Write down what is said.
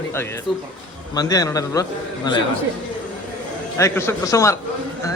Okay. മന്തി എങ്ങനെ ഉണ്ടായിരുന്നു bro? നല്ലതായിരുന്നു. കൃഷ്ണകുമാർ.